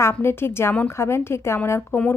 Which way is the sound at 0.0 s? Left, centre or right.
Left.